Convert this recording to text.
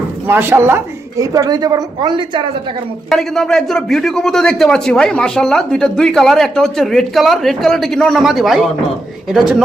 মাশাল্লাহ, এই পেয়ারটা নিতে পারবেন অনলি 4000 টাকার মধ্যে। এখানে কিন্তু আমরা একজোড়া বিউটি কবুতর দেখতে পাচ্ছি ভাই, মাশাল্লাহ, দুইটা দুই কালার, একটা হচ্ছে red colour. Red কালারটা কি নর না মাদি ভাই? নর, নর। এটা হচ্ছে।